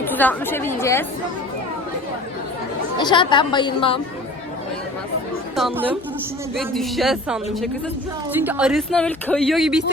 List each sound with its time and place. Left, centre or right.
0.0 s a woman's voice: centre
3.0 s a woman's voice: centre
5.5 s speech: centre